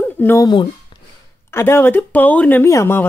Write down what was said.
No Moon, அதாவது பௌர்ணமி அமாவாசை.